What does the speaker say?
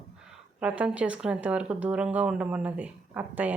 వ్రతం చేసుకునేంతవరకు దూరంగా ఉండమన్నది అత్తయ్య.